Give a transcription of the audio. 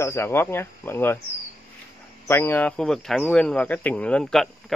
Trả góp nhé mọi người. Quanh khu vực Thái Nguyên và các tỉnh lân cận.